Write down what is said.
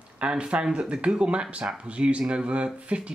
and found that the Google Maps app was using over 50%